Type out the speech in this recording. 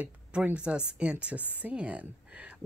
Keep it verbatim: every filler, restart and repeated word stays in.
Brings us into sin.